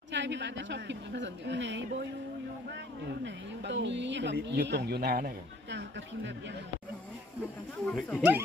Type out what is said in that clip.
ใช่ พี่บาสจะชอบพิมพ์เป็นภาษาเหนือ อยู่ไหน บ่อยู่ อยู่บ้าน อยู่ไหน อยู่ บะหมี่ บะหมี่ อยู่ตรงอยู่นาเนี่ย จ้ะ กับพิมพ์แบบอย่าง คืออี้